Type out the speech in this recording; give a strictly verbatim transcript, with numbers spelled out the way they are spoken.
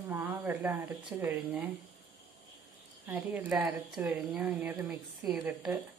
മാവെല്ലാം അരച്ച് കഴിഞ്ഞ് അരിയെല്ലാം അരച്ച് കഴിഞ്ഞ് ഇനി അത് മിക്സ് ചെയ്തിട്ട്.